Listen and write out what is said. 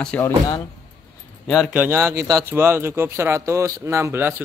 Masih orinan. Ini harganya kita jual cukup 116 juta.